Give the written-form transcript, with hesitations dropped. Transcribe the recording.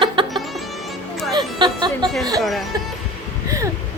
Extension করা।